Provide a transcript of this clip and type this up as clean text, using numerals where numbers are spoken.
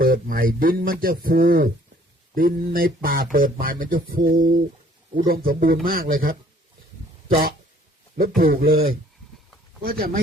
ปิดใหม่ ดินมันจะฟู ดินในป่าเปิดใหม่มันจะฟู อุดมสมบูรณ์มากเลยครับ เจาะ แล้วปลูกเลย ก็จะไม่